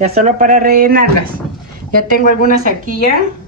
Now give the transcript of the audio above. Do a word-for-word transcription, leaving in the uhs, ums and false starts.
Ya solo para rellenarlas. Ya tengo algunas aquí ya.